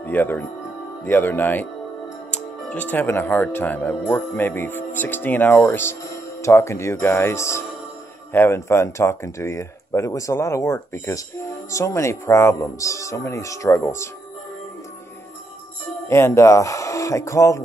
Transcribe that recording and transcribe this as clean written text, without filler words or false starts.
the other night. Just having a hard time. I worked maybe 16 hours talking to you guys, having fun talking to you. But it was a lot of work because so many problems, so many struggles. And I called